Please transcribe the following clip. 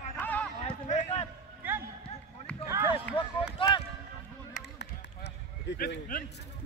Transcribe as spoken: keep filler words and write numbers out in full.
Nej, det er lækkert. Okay, smuk god. Jeg kan ikke høre noget.